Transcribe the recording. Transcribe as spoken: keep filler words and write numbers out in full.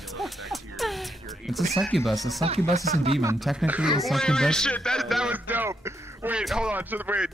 It's a succubus. A succubus is a demon. Technically, a succubus. Wait, wait, shit, that, that was dope. Wait, hold on. Wait.